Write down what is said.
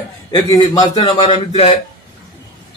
एक मास्टर हमारा मित्र है।